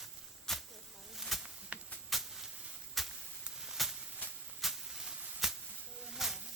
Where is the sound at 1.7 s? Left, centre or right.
Right.